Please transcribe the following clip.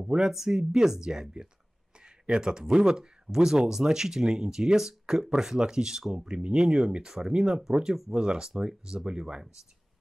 Популяции без диабета. Этот вывод вызвал значительный интерес к профилактическому применению метформина против возрастной заболеваемости.